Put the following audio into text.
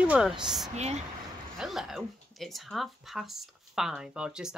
Fabulous. Yeah. Hello. It's 5:30 or just